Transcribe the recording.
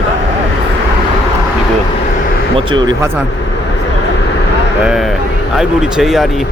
그리고 멋진 우리 화산. 네. 아이고, 우리 JR이.